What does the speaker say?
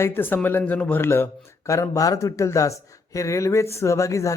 साहित्य संमेलन जणू भरलं, कारण भारत विठ्ठलदास हे रेल्वेत सहभागी झाले.